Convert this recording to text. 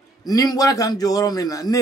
Ni n bɔra ka n jɔ yɔrɔ min na, ne.